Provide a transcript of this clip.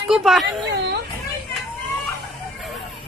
Ko pa.